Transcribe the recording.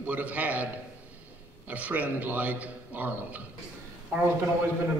Would have had a friend like Arnold. Arnold's always been a